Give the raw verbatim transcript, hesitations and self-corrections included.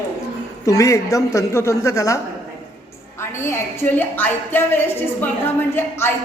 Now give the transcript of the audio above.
तुम्ही एकदम तंतोतंत त्याला. आणि ॲक्च्युअली आयत्या वेळेसची स्पर्धा म्हणजे. आय.